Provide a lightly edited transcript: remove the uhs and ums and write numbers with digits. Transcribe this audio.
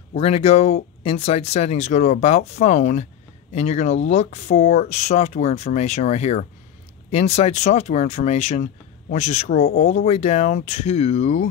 We're going to go inside settings, go to About Phone, and you're going to look for software information right here. Inside software information, I want you to scroll all the way down to